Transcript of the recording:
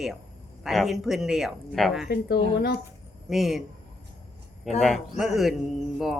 วฝันเห็นเพิ่นแล้ว ครับ เป็นโตเนาะ แม่น เพิ่นว่า มาเอิ้นบอ